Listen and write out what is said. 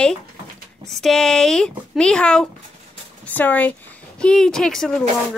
Stay. Miho. Sorry. He takes a little longer.